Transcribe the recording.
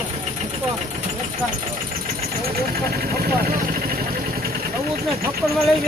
56, 61, 14 56, 14 ને 56માં લઈ.